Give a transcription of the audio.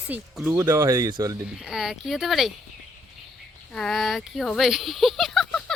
Clue দেওয়া হয়ে গেছে অলরেডি। কি হতে পারে? কি হবে?